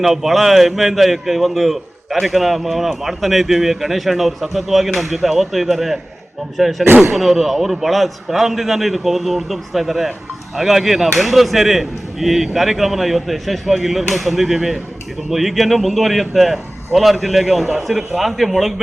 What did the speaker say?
ನಾವು ಭಾಳ ಹೆಮ್ಮೆಯಿಂದ ಈ ಒಂದು ಕಾರ್ಯಕ್ರಮವನ್ನು ಮಾಡ್ತಾನೆ ಇದ್ದೀವಿ. ಗಣೇಶಣ್ಣವರು ಸತತವಾಗಿ ನಮ್ಮ ಜೊತೆ ಅವತ್ತು ಇದ್ದಾರೆ. ನಮ್ಮ ಶಂಕರಪ್ಪನವರು ಅವರು ಭಾಳ ಪ್ರಾರಂಭದಿಂದಲೂ ಇದಕ್ಕೆ ಉರ್ದುಪಿಸ್ತಾ ಇದ್ದಾರೆ. ಹಾಗಾಗಿ ನಾವೆಲ್ಲರೂ ಸೇರಿ ಈ ಕಾರ್ಯಕ್ರಮನ ಇವತ್ತು ಯಶಸ್ವಿಯಾಗಿ ಇಲ್ಲರೂ ತಂದಿದ್ದೀವಿ. ಇದು ಈಗೇನು ಮುಂದುವರಿಯುತ್ತೆ. ಕೋಲಾರ ಜಿಲ್ಲೆಗೆ ಒಂದು ಹಸಿರು ಕ್ರಾಂತಿ ಮೊಳಗಬೇಕು.